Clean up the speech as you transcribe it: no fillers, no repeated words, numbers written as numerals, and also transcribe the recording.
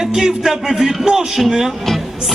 Які в тебе відношення?